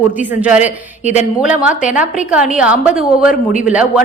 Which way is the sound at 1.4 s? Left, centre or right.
Centre.